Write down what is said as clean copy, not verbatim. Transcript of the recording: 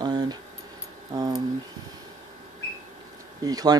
And he climbed.